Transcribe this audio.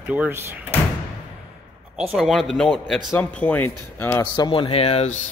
Doors. Also, I wanted to note, at some point, someone has